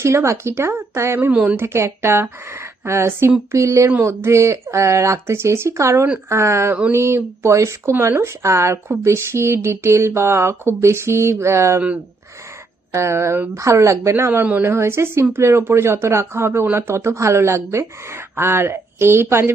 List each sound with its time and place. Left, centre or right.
0.0 s speech: right
1.3 s speech: right
1.5 s speech: right
3.5 s speech: right
12.9 s speech: right